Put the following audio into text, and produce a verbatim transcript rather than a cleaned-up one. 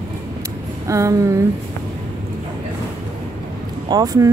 Ähm, Orphan.